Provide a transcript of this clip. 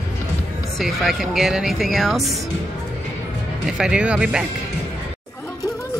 See if I can get anything else. If I do, I'll be back.